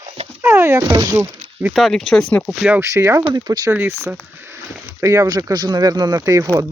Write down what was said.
А я кажу, Віталік щось не купляв, ще ягоди почалися. То я вже кажу, напевно, на той год.